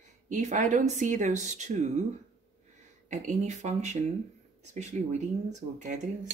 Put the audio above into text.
If I don't see those two at any function, especially weddings or gatherings,